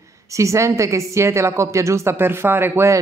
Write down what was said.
Si sente che siete la coppia giusta per fare quello.